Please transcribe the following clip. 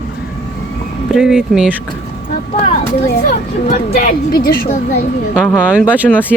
Привіт, Мішка. Папа, підійшов. Ага, він бачив, у нас.